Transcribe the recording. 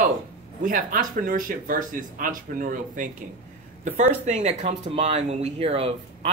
We have entrepreneurship versus entrepreneurial thinking. The first thing that comes to mind when we hear of